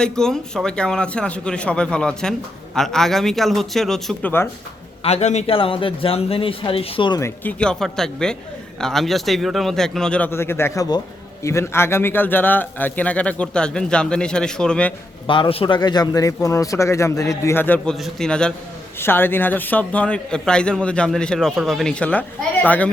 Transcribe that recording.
আলাইকুম, সবাই কেমন আছেন? আশা করি সবাই ভালো আছেন। আর আগামীকাল হচ্ছে রোজ শুক্রবার। আগামীকাল আমাদের জামদানি শাড়ির শোরুমে কী কী অফার থাকবে আমি জাস্ট এই ভিডিওটার মধ্যে একটা নজর আপনাদেরকে দেখাবো। ইভেন আগামীকাল যারা কেনাকাটা করতে আসবেন জামদানি শাড়ির শোরুমে 1200 টাকায় জামদানি, 1500 টাকায় জামদানি, 2000, 2500, 3000, 3500 সব ধরনের প্রাইজের মধ্যে জামদানি শাড়ির অফার পাবেন ইনশাল্লাহ। তো আগামী